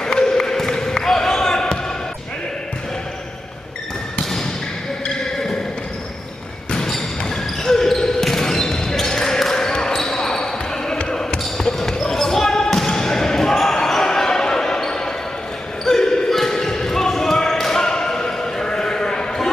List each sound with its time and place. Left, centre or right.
0.0 s basketball bounce: centre
4.2 s trickle: centre
5.0 s a sound: centre
7.6 s basketball bounce: centre
11.5 s basketball bounce: centre